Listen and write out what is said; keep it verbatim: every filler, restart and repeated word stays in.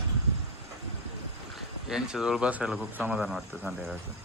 यांच्याजवळ बसायला खूप समाधान वाटतं संध्याकाळचं.